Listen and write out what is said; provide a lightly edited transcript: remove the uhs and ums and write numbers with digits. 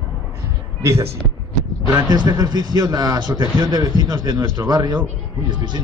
Dice así. Durante este ejercicio, la Asociación de Vecinos de nuestro barrio... Uy, estoy sin